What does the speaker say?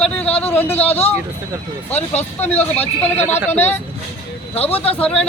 ఒకటి కాదు, రెండు కాదు. మరి ప్రస్తుతం ఇది ఒక మచ్చిపలిక మాత్రమే. ప్రభుత్వ సర్వే.